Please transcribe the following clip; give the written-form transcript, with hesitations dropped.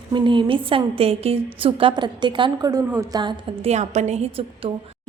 मी नेहमीच सांगते की चुका प्रत्येकांकडून होतात, अगदी आपणही चुकतो.